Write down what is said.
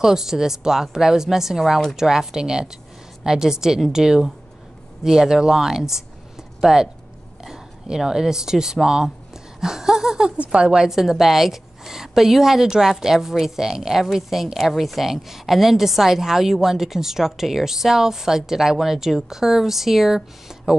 Close to this block, but I was messing around with drafting it. I just didn't do the other lines. But, you know, it is too small. That's probably why it's in the bag. But you had to draft everything, everything, everything. And then decide how you wanted to construct it yourself. Like, did I want to do curves here? Or